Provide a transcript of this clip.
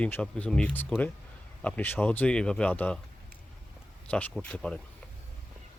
সব কিছু মিক্স করে আপনি সহজেই এভাবে আদা চাষ করতে পারেন।